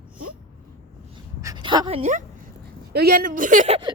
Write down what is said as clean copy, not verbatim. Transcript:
응? 다 봤냐? 여기 안에 물.